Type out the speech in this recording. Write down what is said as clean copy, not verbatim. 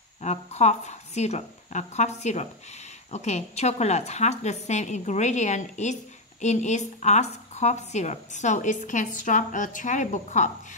Cough syrup, cough syrup. Okay, chocolate has the same ingredient in it as cough syrup, so it can stop a terrible cough.